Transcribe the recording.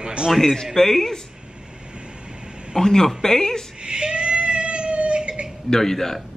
On his face? On your face? No, you're not.